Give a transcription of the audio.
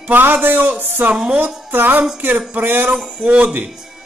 Padajo samo tam, kjer prerok hodi.